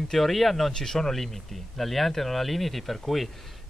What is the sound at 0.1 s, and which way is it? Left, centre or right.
Speech, centre.